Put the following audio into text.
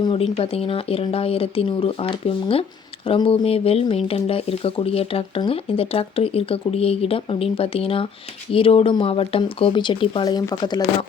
அப்படின்னு பார்த்தீங்கன்னா 2100 ஆர்பிஎம்ங்க. ரொம்பவுமே வெல் மெயின்டெனில் இருக்கக்கூடிய டிராக்டருங்க. இந்த டிராக்டர் இருக்கக்கூடிய இடம் அப்படின்னு பார்த்தீங்கன்னா ஈரோடு மாவட்டம் கோபிச்செட்டிப்பாளையம் பக்கத்தில் தான்.